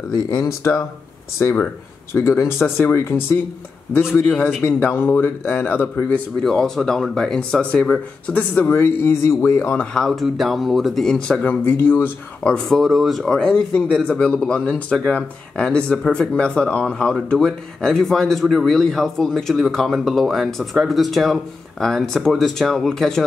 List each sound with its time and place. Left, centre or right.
0.5 s speech: left
1.4 s a man's voice: left
4.1 s a man's voice: centre
6.4 s speech: centre
8.6 s speech: left
9.9 s speech: centre
11.6 s a man's voice: left
12.4 s speech: centre